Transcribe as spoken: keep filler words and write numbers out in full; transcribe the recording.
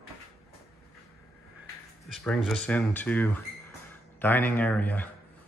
This brings us into dining area.